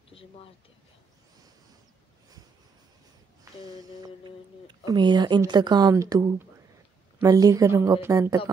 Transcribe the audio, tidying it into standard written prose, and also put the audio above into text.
तुझे मार दिया गया। मेरा इंतकाम तू, मैं लेकर रहूँगा अपना इंतकाम।